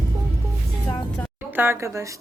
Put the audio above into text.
Bitti arkadaşlar.